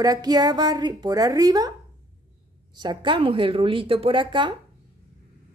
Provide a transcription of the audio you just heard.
Por aquí por arriba, sacamos el rulito por acá.